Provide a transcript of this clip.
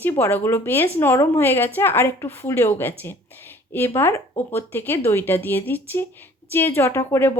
বড়াগুলো বেশ নরম হয়ে গেছে আর একটু ফুলেও গেছে। এবার ওপর থেকে দইটা দিয়ে দিচ্ছি। যে যটা করে।